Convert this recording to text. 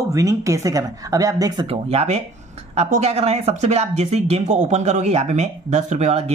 Winning कैसे करना है। अभी आप देख सकते हो यहाँ पे आपको क्या करना है। सबसे पहले आप जैसे ही गेम को ओपन करोगे, यहाँ पे मैं 10 रुपये वाला गेम।